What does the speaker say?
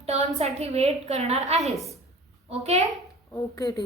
टर्नसाठी weight करणार आहेस. Okay? Okay.